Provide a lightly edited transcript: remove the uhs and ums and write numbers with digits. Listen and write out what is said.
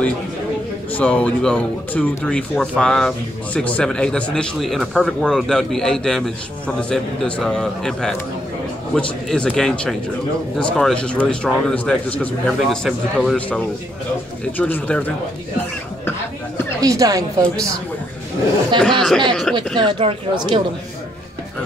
So you go 2, 3, 4, 5, 6, 7, 8. That's initially, in a perfect world, that would be 8 damage from this impact, which is a game changer. This card is just really strong in this deck just because everything is 72 pillars, so it triggers with everything. He's dying, folks. That last match with Dark Heroes killed him.